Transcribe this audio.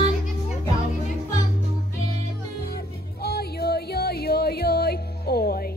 Ой-ой-ой-ой-ой, ой.